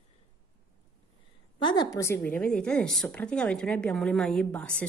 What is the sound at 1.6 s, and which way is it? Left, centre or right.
A woman's voice, centre.